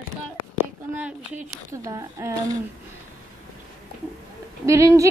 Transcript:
Arkadaşlar, ekrana bir şey çıktı da. Birinci.